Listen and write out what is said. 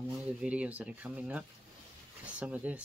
One of the videos that are coming up is some of this.